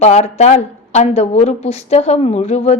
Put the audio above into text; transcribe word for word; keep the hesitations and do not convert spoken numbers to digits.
பார்த்தால் அந்த ஒரு புஸ்தகம் முழுவதும்.